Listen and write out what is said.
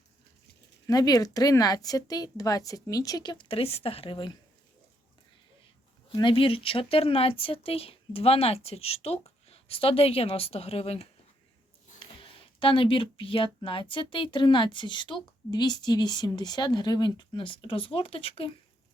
Набір 13, 20 мітчиків, 300 гривень. Набір 14, 12 штук, 190 гривень. Та набір 15, 13 штук, 280 гривень. Тут у нас розгорточки.